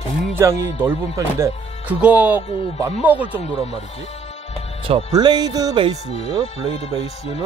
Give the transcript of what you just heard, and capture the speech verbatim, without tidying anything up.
굉장히 넓은 편인데 그거하고 맞먹을 정도란 말이지. 자, blade base. Blade base는